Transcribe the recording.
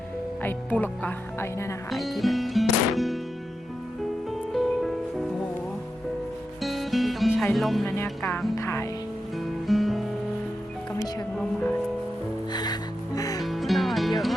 ไอ้ปุลกะไอ้นั่นนะคะไอ้ที่มัน โอ้โห นี่ต้องใช้ร่มนะเนี่ยกลางถ่าย ก็ไม่เชิงร่มค่ะ หน่อยเยอะ